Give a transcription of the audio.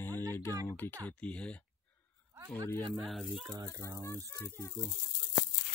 ये गेहूं की खेती है और ये मैं अभी काट रहा हूँ इस खेती को।